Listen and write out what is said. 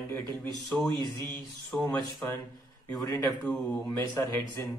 It will be so easy, so much fun. We wouldn't have to mess our heads in.